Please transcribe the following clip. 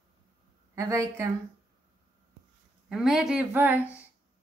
A bacon, a média voz.